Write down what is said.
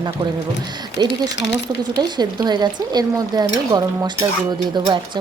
করে নেব। তো এদিকে সমস্ত কিছুটাই সেদ্ধ হয়ে গেছে। এর মধ্যে আমি গরম মশলার গুঁড়ো দিয়ে দেবো 1 চামচ।